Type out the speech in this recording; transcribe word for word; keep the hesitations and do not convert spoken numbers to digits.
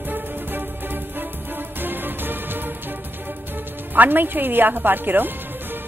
அண்மை செய்தியாக பார்க்கிறோம்.